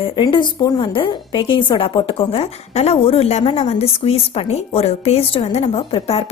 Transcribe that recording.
2 spoon வந்து baking soda போட்டுக்கோங்க. நல்லா ஒரு லெமனை வந்து ஸ்குவீஸ் பண்ணி ஒரு பேஸ்ட் வந்து நம்ம ப்ரிப்பேர்.